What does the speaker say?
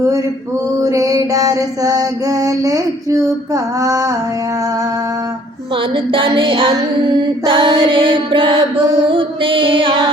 गुर पूरे डर सगल चुकाया। मन तन अंतर प्रभु।